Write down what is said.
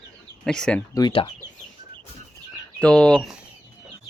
দেখছেন দুইটা। তো।